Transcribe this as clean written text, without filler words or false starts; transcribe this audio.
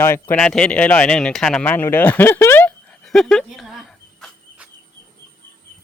คุณอาทิตย์เอ้ย 100 หนึ่งค่าน้ำมันหนูเด้อ